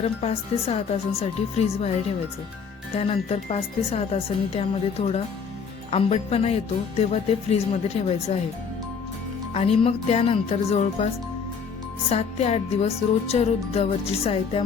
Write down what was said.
5 ते 6 तासांसाठी फ्रीज बाहेर ठेवायचं. त्यानंतर 5 ते 6 तासांनी त्यामध्ये थोडा आंबटपणा येतो, तेव्हा ते फ्रीजमध्ये ठेवायचं आहे. आणि मग त्यानंतर जवळपास 7 ते 8 दिवस रोजच्या रोज दुधावरची साय त्या.